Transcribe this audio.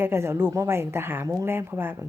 ก็จะเอาลูกมาไว้ตั้งแต่5 โมงแลงเพราะว่า